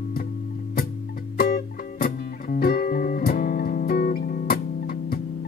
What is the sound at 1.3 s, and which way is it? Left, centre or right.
Music, left.